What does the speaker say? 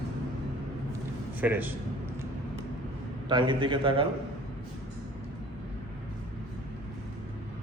Fresh. টাঙ্গির দিকে তাকান।